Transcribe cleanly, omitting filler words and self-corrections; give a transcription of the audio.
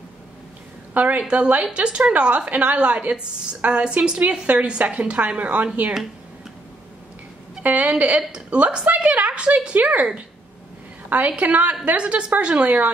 Alright, the light just turned off and I lied. It's seems to be a 30-second timer on here. And it looks like it actually cured. I cannot, there's a dispersion layer on.